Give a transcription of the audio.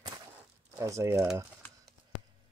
As a